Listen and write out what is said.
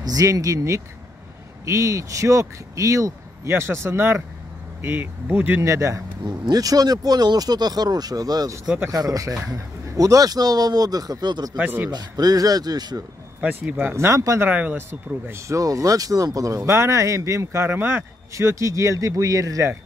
Zenginnik и çok yıl yaşasınnar bu dünnedä. Ничего не понял, но что-то хорошее, да? Что-то хорошее. Удачного вам отдыха, Пётр Петрович. Спасибо. Приезжайте ещё. Спасибо. Нам понравилось с супругой. Всё, значит, и нам понравилось. Bana hem benim karıma çok ii geldi bu erlär.